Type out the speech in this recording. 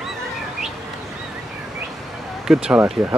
Good turnout here.